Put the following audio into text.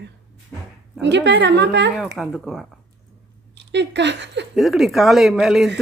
இங்கே பாரு, அம்மா பாரு. உட்காந்துக்குவா. எதுக்குடி காலையை மேலேயும்?